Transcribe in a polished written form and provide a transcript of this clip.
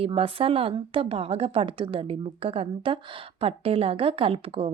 మసాలా అంతా బాగా పడుతుందండి. ముక్కకంతా పట్టేలాగా కలుపుకోవాలి.